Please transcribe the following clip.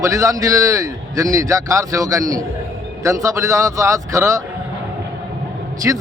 बलिदान दिलेले ज्यांनी, ज्या कारसेवकांनी, त्यांचा बलिदानाचं आज खरं चीज.